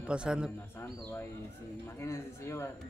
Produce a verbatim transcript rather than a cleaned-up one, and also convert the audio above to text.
Pasando. Amenazando, va, y si, imagínense si yo.